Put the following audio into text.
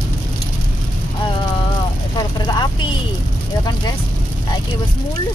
Rel kereta api ya kan, guys. Saiki wis mulus.